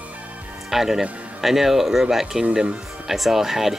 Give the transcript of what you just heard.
I don't know. I know Robot Kingdom, I saw, had